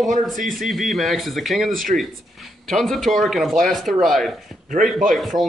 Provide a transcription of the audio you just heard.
1200cc VMAX is the king of the streets. Tons of torque and a blast to ride. Great bike for